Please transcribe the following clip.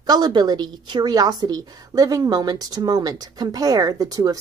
Gullibility, curiosity, living moment to moment. Compare the Two of